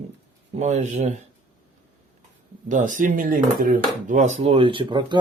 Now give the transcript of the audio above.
Майже, да, 7 мм, два слої чепрака.